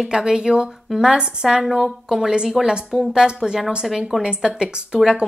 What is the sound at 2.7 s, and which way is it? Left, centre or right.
Speech, centre.